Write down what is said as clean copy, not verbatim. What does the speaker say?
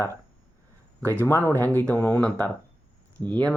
ಗಜ್ಮಾ ನೋಡಿ ಹೆಂಗೈತೆ ಅವ್ನು ಅವ್ನು ಅಂತಾರೆ. ಏನು.